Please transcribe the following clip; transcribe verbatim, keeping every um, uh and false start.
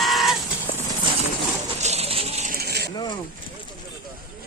Hello.